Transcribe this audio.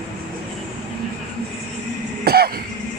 (no speech)